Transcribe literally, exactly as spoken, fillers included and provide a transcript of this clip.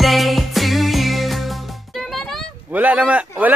Wala naman, wala.